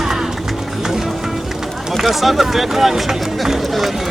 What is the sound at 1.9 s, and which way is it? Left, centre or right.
Speech, centre.